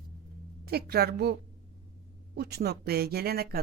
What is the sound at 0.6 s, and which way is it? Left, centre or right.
Speech, right.